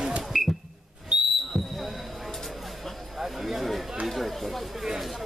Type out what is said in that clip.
Приезжай, приезжай.